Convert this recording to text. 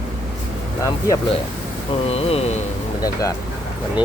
น้ำเพียบเลย บรรยากาศวันนี้